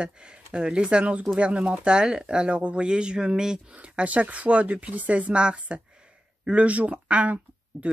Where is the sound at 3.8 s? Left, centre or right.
Right.